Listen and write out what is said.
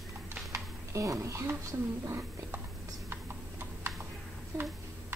And I have some lavender. So.